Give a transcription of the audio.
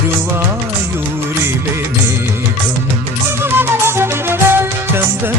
ഗുരുവായൂരിലെ മേഘം. ചന്ദന.